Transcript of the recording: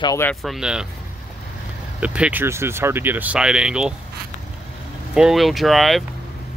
Tell that from the pictures, 'cause it's hard to get a side angle. Four-wheel drive.